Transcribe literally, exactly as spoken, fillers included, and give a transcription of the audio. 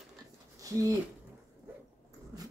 Que